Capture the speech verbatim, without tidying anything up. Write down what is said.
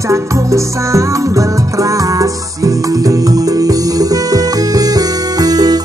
Jagung sambel terasi.